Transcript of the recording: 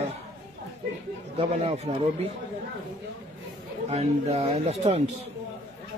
Governor of Nairobi, and I understand.